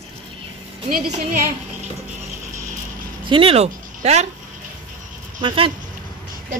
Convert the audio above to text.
Ini di sini ya. Sini loh, Dar. Makan.